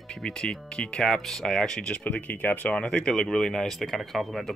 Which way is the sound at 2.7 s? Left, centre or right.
Centre.